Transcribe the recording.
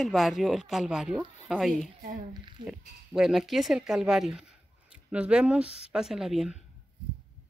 El barrio, el Calvario. Ay. Bueno, aquí es el Calvario. Nos vemos, pásenla bien.